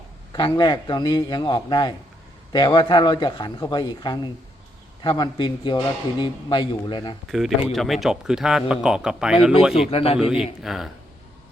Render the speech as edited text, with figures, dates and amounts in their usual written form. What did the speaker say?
ครั้งแรกตอนนี้ยังออกได้ แต่ว่าถ้าเราจะขันเข้าไปอีกครั้งหนึ่งถ้ามันปีนเกลียวแล้วทีนี้ไม่อยู่แล้วนะ คือเดี๋ยวจะไม่จบคือถ้าประกอบกลับไปแล้วรั่วอีก ไม่สุดแล้วนะ ต้องรื้ออีก ทีนี้